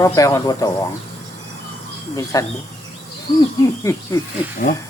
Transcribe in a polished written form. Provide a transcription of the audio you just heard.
เราไปฮอดรถเจ้าของเป็นสั่นบุ เนาะ